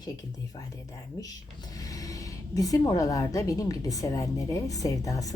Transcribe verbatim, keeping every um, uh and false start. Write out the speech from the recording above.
Şekilde ifade edermiş. Bizim oralarda benim gibi sevenlere sevdası.